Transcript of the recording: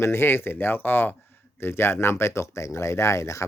มันแห้งเสร็จแล้วก็ถึงจะนำไปตกแต่งอะไรได้นะครับ